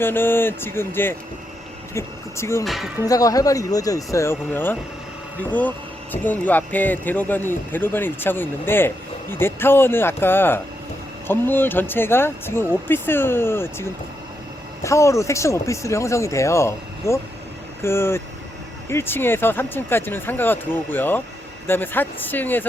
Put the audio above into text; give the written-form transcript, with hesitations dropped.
보면은 지금 이제 이렇게 지금 공사가 활발히 이루어져 있어요, 보면. 그리고 지금 이 앞에 대로변에 위치하고 있는데, 이 네타워는 아까 건물 전체가 지금 오피스 지금 타워로 섹션 오피스로 형성이 돼요. 그리고 그 1층에서 3층까지는 상가가 들어오고요. 그 다음에 4층에서